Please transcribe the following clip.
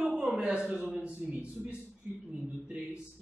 Eu começo resolvendo esse limite? Substituindo 3.